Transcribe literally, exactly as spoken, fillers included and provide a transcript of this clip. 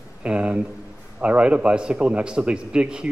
And I ride a bicycle next to these big, huge